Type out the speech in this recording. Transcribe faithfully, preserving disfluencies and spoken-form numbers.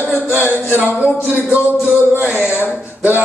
Everything, and I want you to go to a land that I